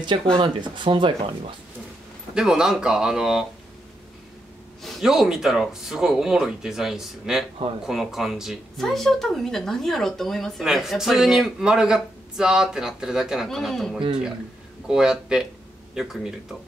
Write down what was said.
っちゃこうなんていうんですか、存在感あります。でもなんかよう見たらすごいおもろいデザインっすよね、はい、この感じ。最初多分みんな何やろうって思いますよね。普通に丸がザーってなってるだけなんかなと思いきや、こうやってよく見ると。